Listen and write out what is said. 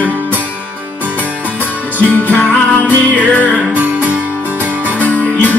Yes, you can count me in. You can.